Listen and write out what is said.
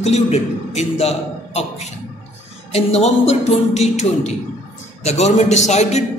Included in the auction. In November 2020, the government decided.